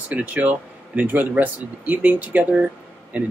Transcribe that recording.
Just going to chill and enjoy the rest of the evening together and